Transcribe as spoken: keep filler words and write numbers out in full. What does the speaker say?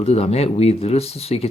다음에 with를 쓸 수 있겠죠.